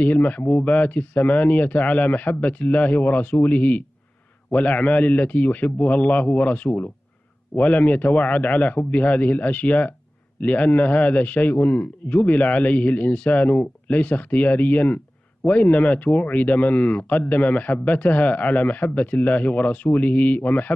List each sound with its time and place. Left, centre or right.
0.0 s speech: left